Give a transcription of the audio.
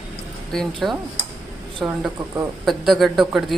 దీంట్లో చూడండి, ఒక పెద్ద గడ్డ ఒకటి.